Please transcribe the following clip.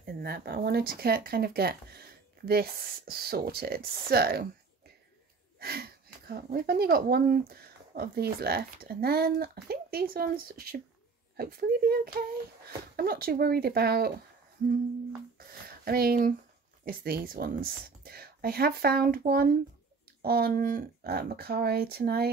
In there, but I wanted to kind of get this sorted. So we've only got one of these left, and then I think these ones should hopefully be okay. I'm not too worried about, I mean, it's these ones. I have found one on Mercari tonight.